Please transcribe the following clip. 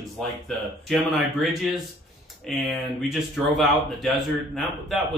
Like the Gemini Bridges, and we just drove out in the desert, and that